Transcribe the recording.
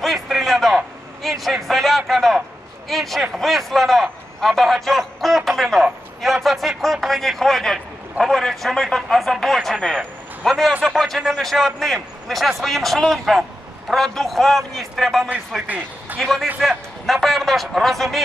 Вистріляно, інших залякано, інших вислано, а багатьох куплено. І оце ці куплені ходять, говорять, що ми тут озабочені. Вони озабочені лише одним, лише своїм шлунком. Про духовність треба мислити. І вони це, напевно ж, розуміють.